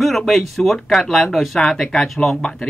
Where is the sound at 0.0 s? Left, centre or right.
Centre.